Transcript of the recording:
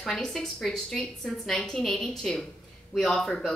26 Bridge Street since 1982. We offer